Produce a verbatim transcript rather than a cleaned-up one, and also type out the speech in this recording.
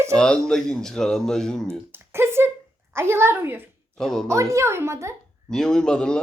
Ağzındakini çıkar, anlaşılmıyor. Kışın ayılar uyur. Tamam. evet. O niye uyumadı? Niye uyumadın lan?